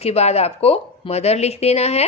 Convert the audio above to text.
उसके बाद आपको मदर लिख देना है।